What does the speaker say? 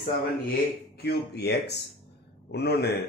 7a cube x, இன்னொன்று.